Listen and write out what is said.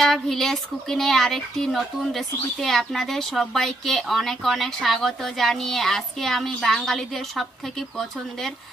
village কুকিংয়ে আরেকটি নতুন রেসিপিতে আপনাদের সবাইকে অনেক অনেক স্বাগত জানিয়ে আজকে আমি বাঙালিদের সবথেকে পছন্দের